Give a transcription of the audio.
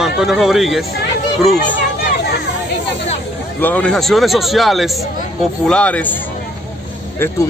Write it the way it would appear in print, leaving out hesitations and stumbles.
Antonio Rodríguez Cruz, las organizaciones sociales, populares, estudiantes.